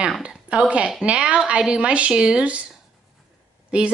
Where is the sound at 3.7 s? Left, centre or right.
Right.